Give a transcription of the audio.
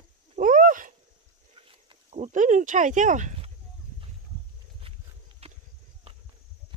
Cụ tứ đừng chạy theo.